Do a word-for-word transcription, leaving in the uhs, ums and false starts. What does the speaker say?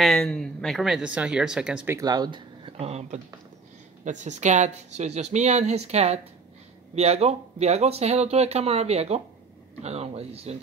And my roommate is not here, so I can speak loud. Uh, but that's his cat. So it's just me and his cat. Viago, Viago, say hello to the camera, Viago. I don't know what he's doing.